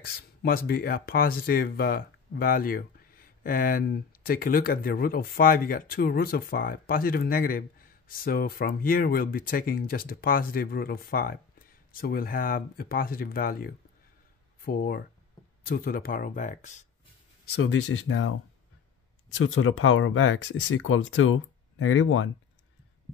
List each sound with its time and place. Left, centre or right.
0.0 s speech: left
17.5 s speech: left
19.3 s speech: left